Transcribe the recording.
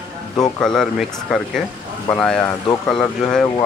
दो colour mix करके बनाया है। दो कलर जो है वो।